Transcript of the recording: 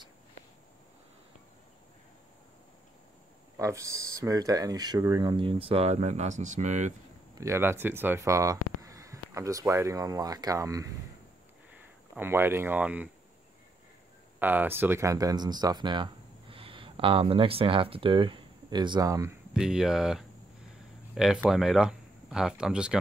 I've smoothed out any sugaring on the inside, made it nice and smooth. But yeah, that's it so far. I'm just waiting on like, I'm waiting on silicone bends and stuff now. The next thing I have to do is the airflow meter. I'm just going